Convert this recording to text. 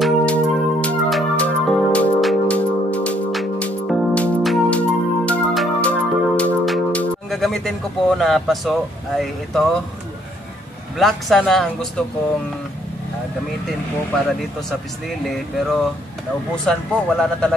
Ang gagamitin ko po na paso ay ito. Black sana ang gusto kong gamitin po para dito sa peace lily, pero naubusan po, wala na talaga.